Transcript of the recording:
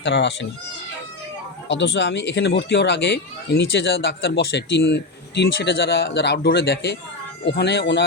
আর আসেনি। অথচ আমি এখানে ভর্তি হওয়ার আগে নিচে যারা ডাক্তার বসে, টিন শেডে যারা যারা আউটডোরে দেখে, ওখানে ওনার।